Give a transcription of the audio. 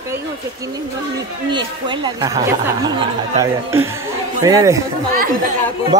Dijo que aquí no es ni escuela, ya está bien. Está bien. Mire.